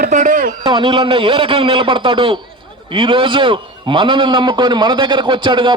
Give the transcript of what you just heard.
అనిల్ అన్న ఏ రకంగా నిలబడతాడు? ఈ రోజు మనల్ని నమ్ముకొని మన దగ్గరకు వచ్చాడు.